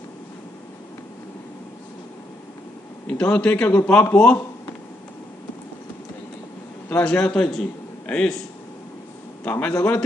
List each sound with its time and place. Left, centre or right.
3.1 s a man's voice: centre
6.9 s a man's voice: centre
9.4 s a man's voice: left